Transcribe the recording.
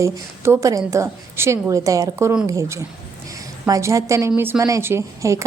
तोपर्यंत शेंगुळे तयार करून घ्यायचे. माझी आत्या नेहमीच म्हणायची, एका.